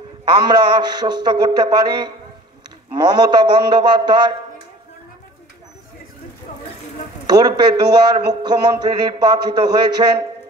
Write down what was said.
আমরা আশ্বস্ত করতে পারি, মমতা বন্দ্যোপাধ্যায় পূর্বে দুবার মুখ্যমন্ত্রী নির্বাচিত হয়েছেন।